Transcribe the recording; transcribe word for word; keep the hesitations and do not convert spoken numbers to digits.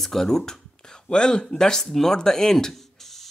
Square root. Well, that's not the end.